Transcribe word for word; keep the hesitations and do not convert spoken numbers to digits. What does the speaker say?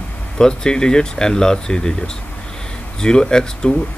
First three digits and last three digits. zero x two.